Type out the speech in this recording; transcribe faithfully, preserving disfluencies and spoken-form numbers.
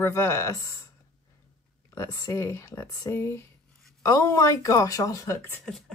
Reverse. Let's see, let's see. Oh my gosh, our luck today.